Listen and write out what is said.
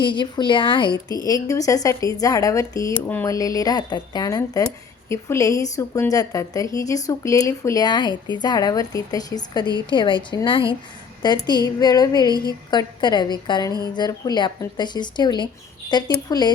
ही जी फुले आहेत ती एक दिवसासाठी झाडावरती उमललेली राहतात, त्यानंतर ही फुले ही सुकून जातात. तर ही जी सुकलेली फुले आहेत ती झाडावरती तशीच कधीही ठेवायची नाहीत, तर ती वेळोवेळी ही कट करावी, कारण ही जर फुले आपण तशीच ठेवली तर ती फुले.